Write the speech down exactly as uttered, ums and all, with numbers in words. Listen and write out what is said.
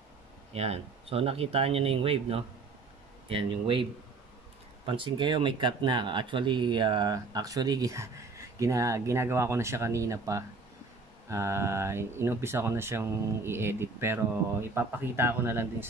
Yan. So nakita niyo na yung wave, no? Yan yung wave. Pansin kayo, may cut na. Actually, uh, actually gina, ginagawa ko na siya kanina pa. Uh, inumpisa ko na siyang i-edit, pero ipapakita ko na lang din.